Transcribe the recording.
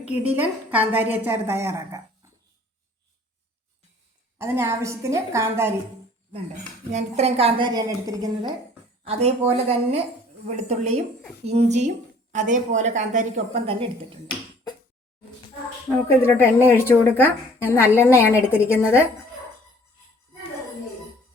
കിടിലൻ കാന്താരി അച്ചാർ തയ്യാറാക്കാം. അതിനാവശ്യത്തിന് കാന്താരി ഇതുണ്ട്. ഞാൻ ഇത്രയും കാന്താരിയാണ് എടുത്തിരിക്കുന്നത്. അതേപോലെ തന്നെ വെളുത്തുള്ളിയും ഇഞ്ചിയും അതേപോലെ കാന്താരിക്കൊപ്പം തന്നെ എടുത്തിട്ടുണ്ട്. നമുക്കിതിലോട്ട് എണ്ണ ഒഴിച്ചു കൊടുക്കാം. ഞാൻ നല്ലെണ്ണയാണ് എടുത്തിരിക്കുന്നത്.